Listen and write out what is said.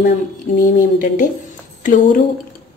Name ఏమిటంటే chloro.